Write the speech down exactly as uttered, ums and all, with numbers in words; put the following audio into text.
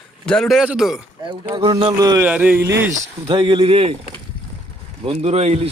জাল উঠে গেছে তো? আরে ইলিশ কোথায় গেলি রে বন্ধুরা? ইলিশ।